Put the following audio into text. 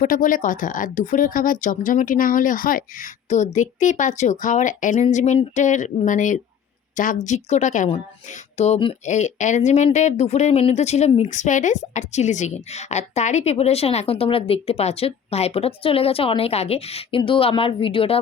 ফোঁটা বলে কথা, আর দুপুরের খাবার জমজমাটি না হলে হয়? তো দেখতেই পাচ্ছ খাওয়ার অ্যারেঞ্জমেন্টের মানে চাকচিক্যটা কেমন। তো এই অ্যারেঞ্জমেন্টের দুপুরের মেনুতে ছিল mixed fried rice আর চিলি চিকেন, আর তারই প্রিপারেশান এখন তোমরা দেখতে পাচ্ছ। ভাইফোঁটা তো চলে গেছে অনেক আগে, কিন্তু আমার ভিডিওটা।